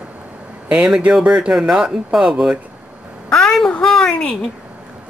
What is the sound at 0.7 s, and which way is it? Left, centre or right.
Speech, right.